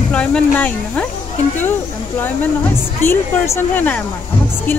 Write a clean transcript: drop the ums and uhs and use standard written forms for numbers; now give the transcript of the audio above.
Employment নাই নহয়, কিন্তু এমপ্লয়মেণ্ট নহয়, স্কিল পাৰ্চনহে নাই আমাৰ। আমাক স্কিল।